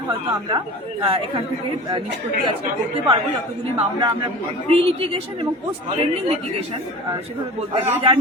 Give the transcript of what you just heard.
হয়তো আমরা এখান থেকে নিষ্পত্তি আজকে করতে পারবো। যতগুলি মামলা আমরা প্রি লিটিগেশন এবং post pending litigation সেভাবে বলতে গেলে যার।